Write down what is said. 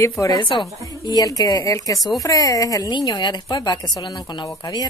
Sí, por eso. Y el que sufre es el niño, ya después va, que solo andan con la boca abierta.